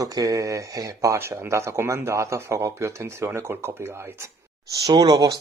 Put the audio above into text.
Che pace, è andata come è andata, farò più attenzione col copyright. Solo a vostra.